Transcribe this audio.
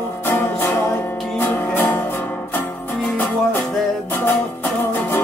'Cause I killed her. It was the doctor.